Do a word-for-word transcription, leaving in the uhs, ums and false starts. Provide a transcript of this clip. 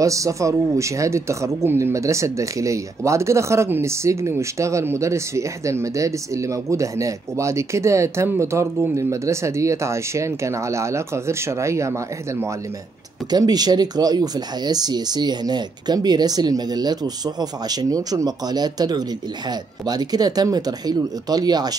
سفره وشهادة تخرجه من المدرسة الداخلية. وبعد كده خرج من السجن واشتغل مدرس في إحدى المدارس اللي موجودة هناك، وبعد كده تم طرده من المدرسة ديت عشان كان على علاقة غير شرعية مع إحدى المعلمات. وكان بيشارك رأيه في الحياة السياسية هناك، وكان بيراسل المجلات والصحف عشان ينشر مقالات تدعو للإلحاد. وبعد كده تم ترحيله لإيطاليا عشان.